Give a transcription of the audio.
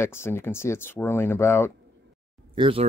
And you can see it swirling about. Here's a